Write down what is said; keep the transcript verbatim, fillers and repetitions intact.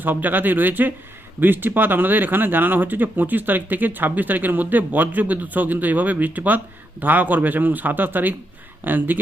সব জায়গাতেই রয়েছে বৃষ্টিপাত। আপনাদের এখানে জানানো হচ্ছে যে পঁচিশ তারিখ থেকে ছাব্বিশ তারিখের মধ্যে বজ্র বিদ্যুৎ সহ কিন্তু এভাবে বৃষ্টিপাত ধাওয়া করবে এবং সাতাশ তারিখ দিকে।